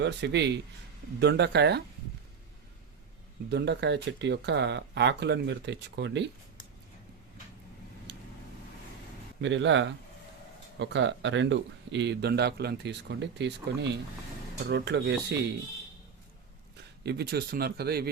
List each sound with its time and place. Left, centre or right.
0.0 s speech: right
3.5 s speech: right
9.4 s speech: right
17.0 s speech: right